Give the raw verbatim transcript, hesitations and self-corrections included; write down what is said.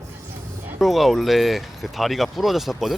가 원래 그 다리가 부러졌었거든.